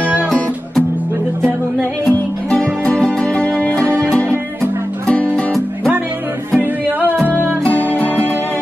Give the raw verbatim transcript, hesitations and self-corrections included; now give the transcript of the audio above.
With the devil may care running through your head.